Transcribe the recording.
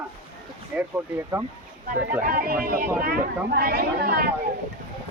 நேர்கோட்டு இயக்கம், வட்டப்பாதை இயக்கம்.